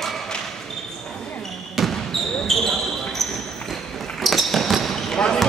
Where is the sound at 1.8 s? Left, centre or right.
Centre.